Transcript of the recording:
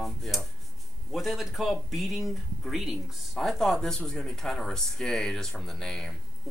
Yeah. What they like to call beating greetings. I thought this was going to be kind of risque just from the name.